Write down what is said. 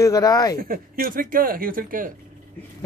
ชื่อก็ได้ Heal Trigger Heal Trigger.